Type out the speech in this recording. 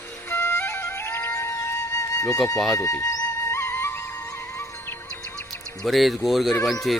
लोक पाहत होती. बरेच गोरगरिबांचे.